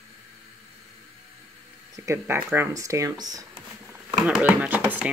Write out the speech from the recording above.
It's a good background stamps. I'm not really much of a stamp.